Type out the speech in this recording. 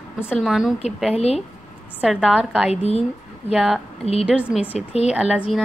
मुसलमानों के पहले सरदार कायदीन या लीडर्स में से थे। अल्लज़ीना।